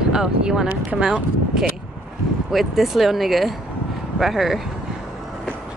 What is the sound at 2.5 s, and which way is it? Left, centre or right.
Speech, centre.